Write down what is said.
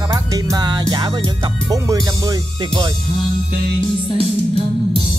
Các bác đi mà giả với những cặp 40 50 tuyệt vời. Hàng cây xanh thắm.